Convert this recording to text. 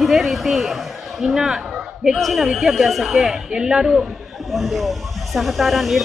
ಇದೇ ರೀತಿ ಇನ್ನು ಹೆಚ್ಚಿನ ವಿದ್ಯಾಭ್ಯಾಸಕ್ಕೆ ಎಲ್ಲರೂ ಒಂದು ಸಹಕಾರ.